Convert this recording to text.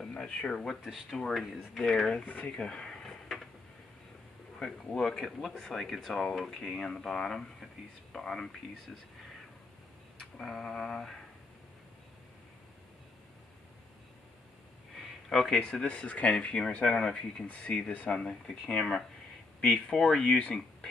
I'm not sure what the story is there. Let's take a quick look. It looks like it's all okay on the bottom. Got these bottom pieces. Okay, so this is kind of humorous. I don't know if you can see this on the camera. Before using